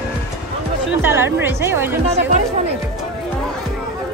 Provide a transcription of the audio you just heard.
सुन्तलाहरू पनि रहेछ है अहिले।